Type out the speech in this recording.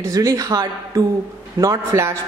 It is really hard to not flash.